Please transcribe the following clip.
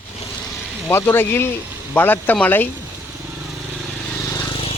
மதுரையில் பலத்த மழை.